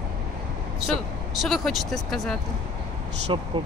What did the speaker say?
Що ви хочете сказати? Щоб.